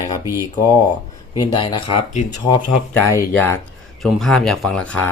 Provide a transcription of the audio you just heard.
ครับพี่ก็เรียนใดนะครับชื่นชอบชอบใจอยากชมภาพอยากฟังราคา